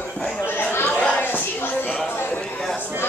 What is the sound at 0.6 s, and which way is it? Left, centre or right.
Chatter, left.